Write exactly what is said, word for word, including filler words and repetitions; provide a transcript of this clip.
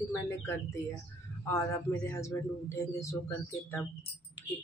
मैंने कर दिया और अब मेरे हस्बैंड उठेंगे सो करके तब।